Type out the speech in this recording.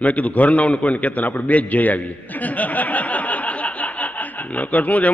મેં કીધું ઘરના કોઈને કહેતા આપણે બે જ જઈ આવીએ, નકર શું છે.